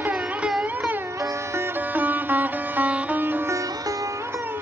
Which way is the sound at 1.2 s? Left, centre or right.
Right.